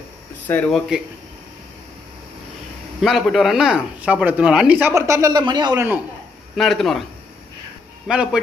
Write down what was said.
சரி ஓகே, மேலே போயிட்டு வரேன்னா சாப்பாடு எடுத்துன்னு வரேன். அண்ணி சாப்பாடு தரல, மணி ஆகலன்னும் நான் எடுத்துன்னு வரேன். மேலே போயிட்டு.